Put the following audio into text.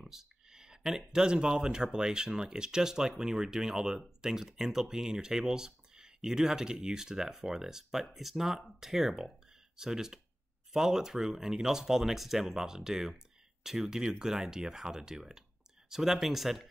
And it does involve interpolation. Like, it's just like when you were doing all the things with enthalpy in your tables. You do have to get used to that for this, but it's not terrible. So just follow it through, and you can also follow the next example I'm about to do to give you a good idea of how to do it. So with that being said,